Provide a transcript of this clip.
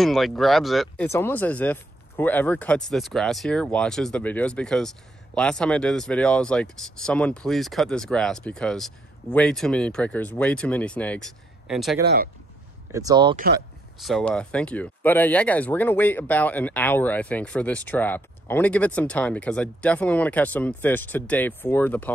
Like grabs it. It's almost as if whoever cuts this grass here watches the videos, because last time I did this video, I was like, someone please cut this grass because way too many prickers, way too many snakes. And check it out. It's all cut. So thank you. But yeah, guys, we're gonna wait about an hour, I think, for this trap. I wanna give it some time because I definitely wanna catch some fish today for the pond.